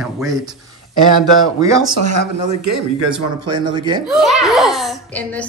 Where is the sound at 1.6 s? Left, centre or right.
Centre.